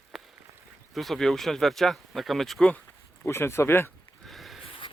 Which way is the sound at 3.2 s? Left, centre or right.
Left.